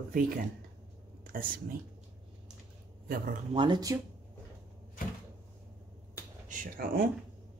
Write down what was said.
Vegan ጠስሚ ገብረሉ ማለት እዩ። ሽዕኡ።